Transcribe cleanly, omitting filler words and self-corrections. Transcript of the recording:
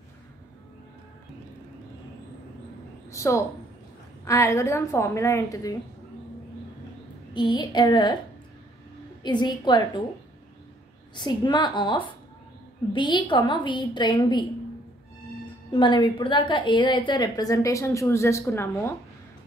So ఆ algorithm formula ఏంటిది? E error is equal to sigma of b comma v train b. మనం ఇప్పుడు దాకా ఏదైతే రిప్రజెంటేషన్ చూస్ చేసుకున్నామో.